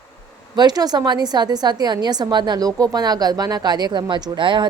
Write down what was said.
વૈષ્ણવ સમાજની સાથે સાથે અન્ય સમાજના લોકો પણ આ ગરબાના કાર્યક્રમમાં જોડાયા હતા.